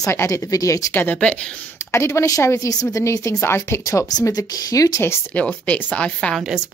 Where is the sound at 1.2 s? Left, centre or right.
Centre.